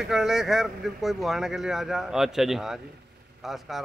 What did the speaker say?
कर ले खैर, जब कोई बुहाने के लिए आ जा। अच्छा जी। हाँ जी, खासकर।